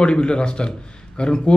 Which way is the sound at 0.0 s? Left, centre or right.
Left.